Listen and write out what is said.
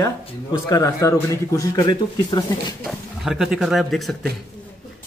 उसका रास्ता रोकने की कोशिश कर रहे, तो किस तरह से हरकतें कर रहा है आप देख सकते हैं।